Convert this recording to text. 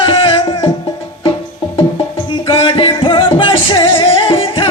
গর্ভবাসের।